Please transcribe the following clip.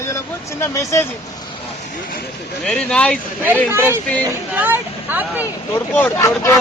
ప్రజలకు చిన్న message. Very nice, very interesting. Happy. తోడ్పోడ్ తోడ్పోడ్.